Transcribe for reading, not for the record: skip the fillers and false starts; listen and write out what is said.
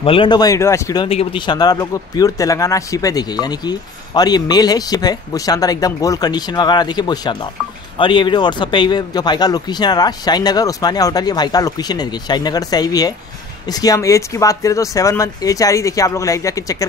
Welcome to my video. आज की video में देखिए बहुत ही शानदार आप लोग को प्योर तेलंगाना शिप है देखिए, यानी कि और ये मेल है, शिप है, बहुत शानदार एकदम गोल कंडीशन वगैरह देखिए बहुत शानदार। और ये वीडियो व्हाट्सअप पे आई हुई है, जो भाई का लोकेशन आ रहा शाहीन नगर उस्मानिया होटल, ये भाई का लोकेशन है देखिए शाहीन नगर से आई हुई है। इसकी हम एज की बात करें तो 7 मंथ एज आ रही। देखिए आप लोग लाइव जाके चेक।